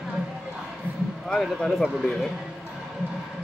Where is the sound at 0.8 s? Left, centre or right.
Right.